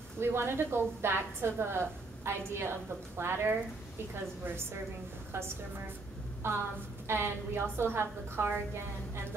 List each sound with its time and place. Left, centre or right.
0.2 s a woman's voice: right
6.4 s a woman's voice: right